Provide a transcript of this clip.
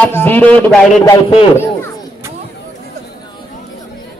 0 divided by 4.